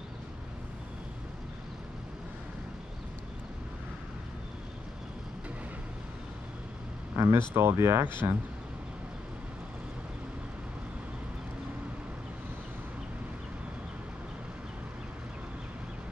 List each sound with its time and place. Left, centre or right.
7.2 s speech: right
8.2 s speech: right